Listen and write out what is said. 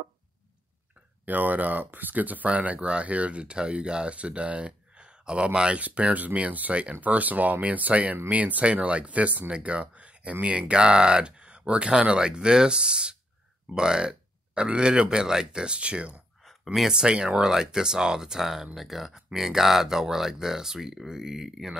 Yo, what up? Schizophrenic right here to tell you guys today about my experience with me and Satan. First of all, me and Satan are like this, nigga. And me and God, we're kind of like this, but a little bit like this too. But me and Satan, we're like this all the time, nigga. Me and God, though, we're like this. We you know.